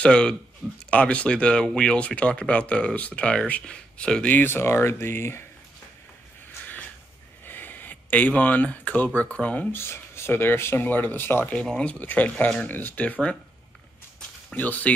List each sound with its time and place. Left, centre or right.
0.0 s speech: centre
4.4 s speech: left
6.6 s a sound: left
7.4 s speech: left
9.7 s speech: left
11.6 s speech: centre
14.5 s speech: left